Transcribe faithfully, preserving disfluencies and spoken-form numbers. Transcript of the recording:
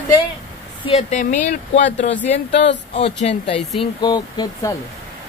De siete mil cuatrocientos ochenta y cinco quetzales.